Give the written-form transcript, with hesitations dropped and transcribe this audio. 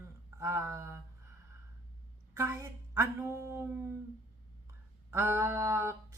Kahit anong